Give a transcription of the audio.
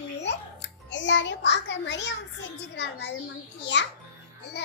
எல்லாரையும் பார்க்குற மாதிரி அவங்க செஞ்சுக்கிறாங்க. அது மங்கியா.